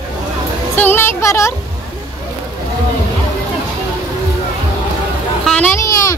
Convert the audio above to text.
सूंघना एक बार और। खाना नहीं है।